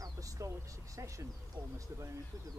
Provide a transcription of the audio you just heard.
Apostolic succession, almost, if I may put it.